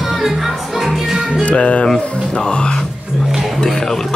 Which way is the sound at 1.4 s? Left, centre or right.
Left.